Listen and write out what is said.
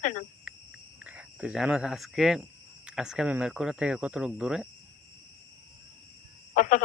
তুই জানোস আজকে আমি মেরকুড়া থেকে কতটুকু দূরে? কত?